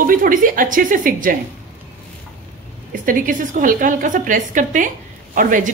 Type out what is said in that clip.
वो भी थोड़ी सी अच्छे से सिक जाए। इस तरीके से इसको हल्का हल्का सा प्रेस करते हैं और वेजिटेबल।